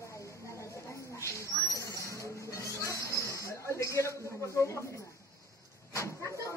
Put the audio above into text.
Ay, lagyan na po ito.